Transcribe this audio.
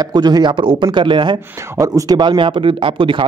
App को जो है यहाँ पर ओपन कर लेना है और उसके बाद मैं यहाँ पर आपको दिखा।